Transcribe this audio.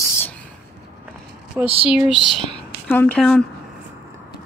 Was Sears' hometown.